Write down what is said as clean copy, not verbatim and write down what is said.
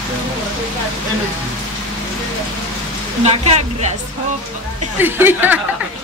Nakaa grasshopper.